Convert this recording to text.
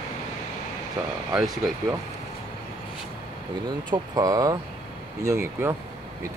자, RC가 있고요. 여기는 초파 인형이 있고요. 밑에.